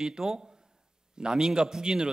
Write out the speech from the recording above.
또 남인과 북인으로.